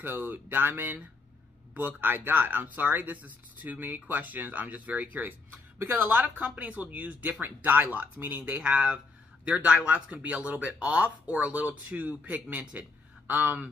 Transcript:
Code Diamond book I got. I'm sorry, this is too many questions. I'm just very curious. Because a lot of companies will use different dye lots, meaning they have their dye lots can be a little bit off or a little too pigmented.